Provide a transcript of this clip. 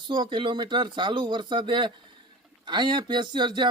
100 kilometre ચાલુ વરસાદે અહીંયા સ્પેશિયલ જે.